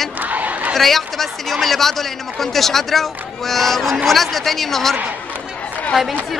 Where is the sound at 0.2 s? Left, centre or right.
Right.